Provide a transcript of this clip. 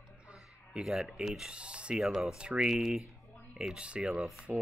You got HClO3, HClO4,